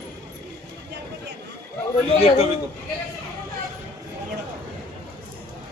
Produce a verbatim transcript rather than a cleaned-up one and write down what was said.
ಇಲ್ಲಿ ಇಟ್ಕೋಬೇಕು.